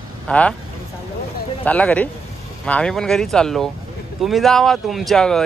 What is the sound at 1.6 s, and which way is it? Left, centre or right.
Speech, centre.